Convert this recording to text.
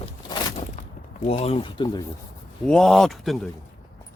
와, 형 좆된다 이거. 와, 좆된다 이거.